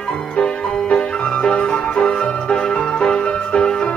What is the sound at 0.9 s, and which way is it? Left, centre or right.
Music, left.